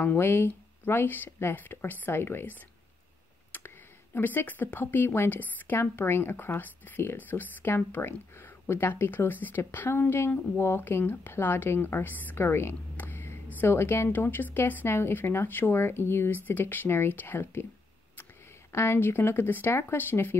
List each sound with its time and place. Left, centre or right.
0.0 s speech: left
18.7 s speech: left